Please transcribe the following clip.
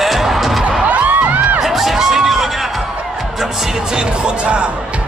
Elle me cherchait du regard, comme s'il était trop tard.